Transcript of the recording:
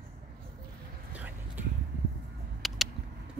20K.